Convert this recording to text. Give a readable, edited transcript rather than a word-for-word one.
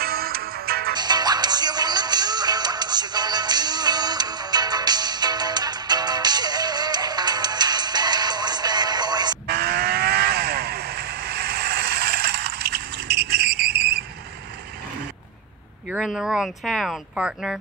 What you wanna do? What you gonna do? Yeah. Bad boys, bad boys. You're in the wrong town, partner.